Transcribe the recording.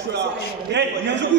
Yanzu.